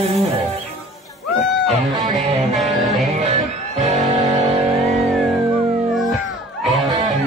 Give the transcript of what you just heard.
(no speech)